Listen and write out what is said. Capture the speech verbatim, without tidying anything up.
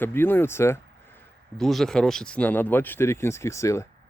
Кабіною це дуже хороша ціна на двадцять чотири кінських сили.